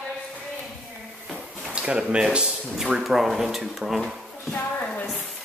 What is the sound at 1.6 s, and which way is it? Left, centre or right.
Speech, centre.